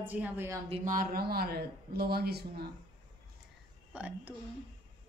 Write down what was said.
जी हाँ भाई, हम बीमार रहा, हमारे लोगों की सुना। फालतू।